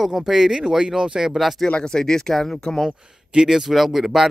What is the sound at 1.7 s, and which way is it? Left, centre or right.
Speech, centre.